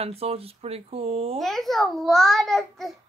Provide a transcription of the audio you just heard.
Pencil, which is pretty cool. There's a lot of.